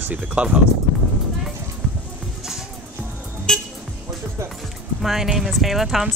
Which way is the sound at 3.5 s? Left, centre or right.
Centre.